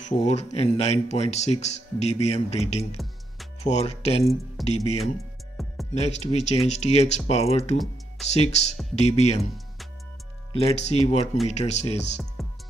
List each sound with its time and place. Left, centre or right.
0.0 s speech: left
4.6 s speech: centre
5.6 s music: centre
5.9 s speech: left
7.7 s music: centre
8.3 s speech: left
10.5 s speech: left
12.4 s music: centre